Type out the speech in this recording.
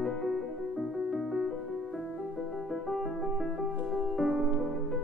(no speech)